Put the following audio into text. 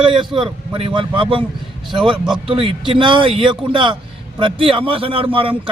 చేస్తున్నారు. మరి వాళ్ళ పాపం భక్తులు ఇచ్చినా ఇవ్వకుండా ప్రతి అమాస నాడు మాత్రం.